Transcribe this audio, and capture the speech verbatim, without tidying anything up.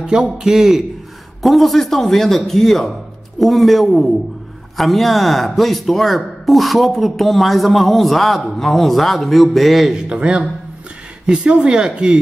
Que é o quê? Como vocês estão vendo aqui, ó, o meu, a minha Play Store puxou para o tom mais amarronzado, marronzado, meio bege, tá vendo? E se eu vier aqui